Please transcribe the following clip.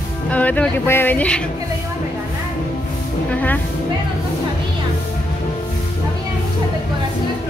A ver, porque puede venir. Que le iba a regalar. Ajá. Pero no sabía. Había muchas decoraciones.